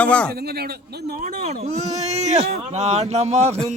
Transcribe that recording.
വാ. നാണമാകും.